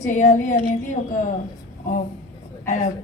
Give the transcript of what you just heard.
చేయాలి అనేది ఒక.